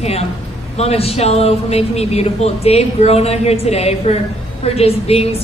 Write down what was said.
Camp, Mama Shello for making me beautiful, Dave Grona here today for just being